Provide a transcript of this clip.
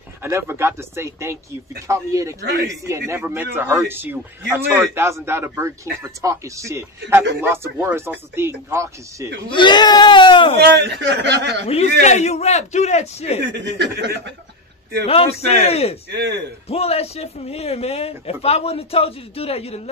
I never got to say thank you. If you caught me at a KFC, I never meant to hurt you. I tore 1,000 down to Burger King for talking shit. Having lots of words, also thinking talking shit. Yeah! What? When you say you rap, do that shit. Yeah, no, I'm serious. Yeah. Pull that shit from here, man. If I wouldn't have told you to do that, you'd have